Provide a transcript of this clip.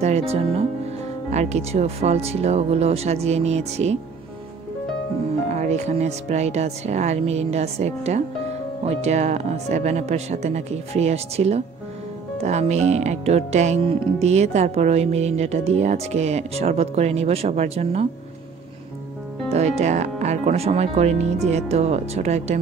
ইফতারের জন্য। আর কিছু ফল ছিল, ওগুলো সাজিয়ে নিয়েছি। আর এখানে স্প্রাইট আছে আর মিরিন্ডা আছে একটা, ওইটা 7 আপের সাথে নাকি ফ্রি আসছিল। তা আমি একটু ট্যাং দিয়ে তারপর ওই মিরিন্ডাটা দিয়ে আজকে শরবত করে নিব সবার জন্য। তো এটা আর কোনো সময় করিনি, যেহেতু ছোট একটা।